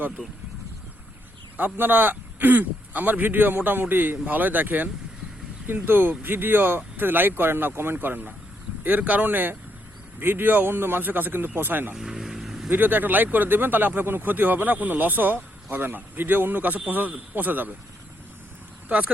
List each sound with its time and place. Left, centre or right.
1.5 s speech: right
11.9 s vehicle: centre
12.7 s speech: right
18.9 s speech: right